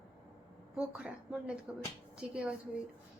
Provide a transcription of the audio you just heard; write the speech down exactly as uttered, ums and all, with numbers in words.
પોખરા, મને નથી ખબર જે કહેવાતું હોય.